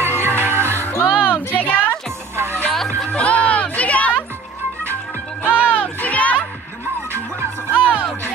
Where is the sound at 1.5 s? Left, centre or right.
Left.